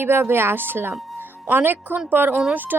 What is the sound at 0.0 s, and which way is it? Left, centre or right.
Speech, right.